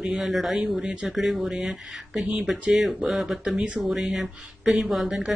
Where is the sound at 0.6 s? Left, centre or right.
Right.